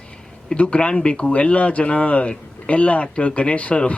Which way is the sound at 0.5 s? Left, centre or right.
Left.